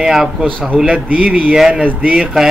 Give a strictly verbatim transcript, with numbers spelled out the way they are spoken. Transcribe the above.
आपको सहूलत दी हुई है, नज़दीक है।